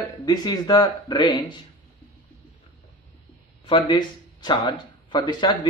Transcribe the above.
This is the range for this charge.